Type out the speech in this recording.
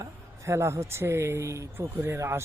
ফেলা হচ্ছে এই পুকুরের।